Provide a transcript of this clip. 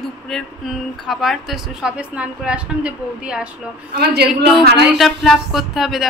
দুপুরের খাবার। তো সবে স্নান করে আসলাম, যে বৌদি আসলো। আমার যেগুলো একটু ভুরুটা ফ্লাপ করতে হবে।